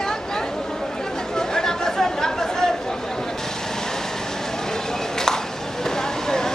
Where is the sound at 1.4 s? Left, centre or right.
Centre.